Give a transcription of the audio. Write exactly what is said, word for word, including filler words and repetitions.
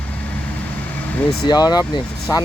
มีเสียวนะครับนี่ชัน